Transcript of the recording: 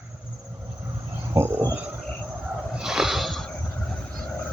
Oo.